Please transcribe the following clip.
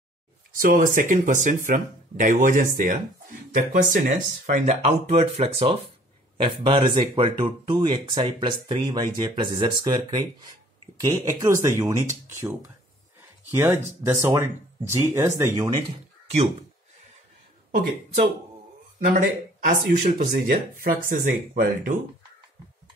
So our second question from divergence theorem. The question is, find the outward flux of F bar is equal to 2xi plus 3yj plus z square k across the unit cube. Here the solid G is the unit cube. Okay, so നമ്മുടെ as usual procedure, flux is equal to